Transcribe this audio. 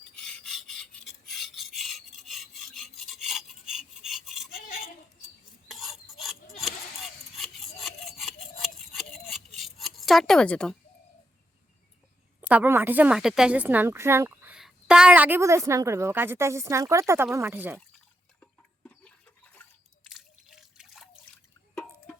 4টে বাজে তো। তারপর মাঠে যায়, মাঠেতে এসে স্নান স্নান, তার আগে বোধহয় স্নান করে বাবা, কাজেতে এসে স্নান করে, তো তারপর মাঠে যায়।